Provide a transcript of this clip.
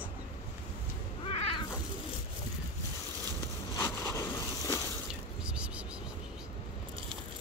(no speech)